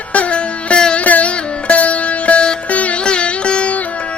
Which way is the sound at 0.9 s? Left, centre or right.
Left.